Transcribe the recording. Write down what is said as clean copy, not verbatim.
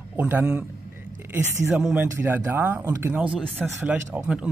Und dann ist dieser Moment wieder da und genauso ist das vielleicht auch mit